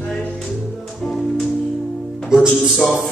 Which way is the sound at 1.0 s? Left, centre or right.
Centre.